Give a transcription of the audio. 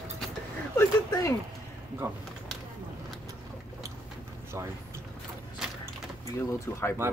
Like the thing. I'm coming. Sorry. You get a little too hyper.